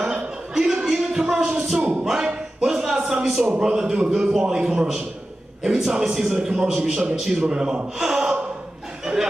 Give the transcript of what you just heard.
Even commercials too, right? When's the last time you saw a brother do a good quality commercial? Every time he sees a commercial, we shoving a cheeseburger in the mouth.